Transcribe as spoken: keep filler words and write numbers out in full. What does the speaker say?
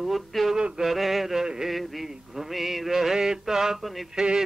उद्योग गरेर हेरी घुमिरहे तापनि फेरि।